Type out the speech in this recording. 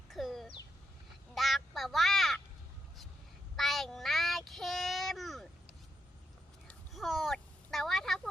คือ dark แปลว่า แต่งหน้าเข้ม โหด แต่ว่าถ้าพูด